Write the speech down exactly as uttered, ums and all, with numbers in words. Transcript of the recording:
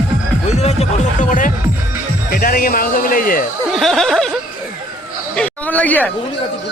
বুঝতে পারছো কোন লোকটা পড়ে কেটারিং এ মাংস মিলেছে। কেমন লাগছে?